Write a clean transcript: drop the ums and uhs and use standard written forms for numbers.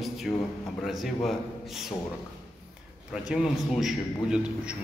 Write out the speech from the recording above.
Абразива 40. В противном случае будет очень